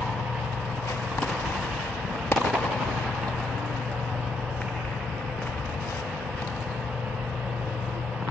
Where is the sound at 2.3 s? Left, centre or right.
Left.